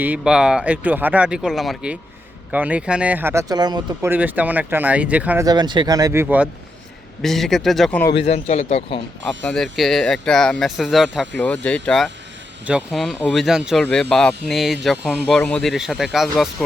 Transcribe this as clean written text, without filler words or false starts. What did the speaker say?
বা একটু হাঁটাহাঁটি করলাম আর কি, কারণ এখানে হাঁটা চলার মতো পরিবেশ তেমন একটা নাই, যেখানে যাবেন সেখানে বিপদ, বিশেষ ক্ষেত্রে যখন অভিযান চলে তখন। আপনাদেরকে একটা মেসেজ দেওয়ার থাকলো, যেটা যখন অভিযান চলবে বা আপনি যখন বড় মুদিরের সাথে কাজ বাজ।